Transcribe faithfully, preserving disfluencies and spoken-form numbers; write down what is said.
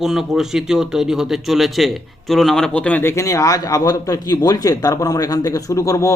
পরিস্থিতিও তৈরি হতে চলেছে। চলুন আমরা প্রথমে দেখে নিই আজ আবহাওয়া দপ্তর কী বলছে, তারপর আমরা এখান থেকে শুরু করব।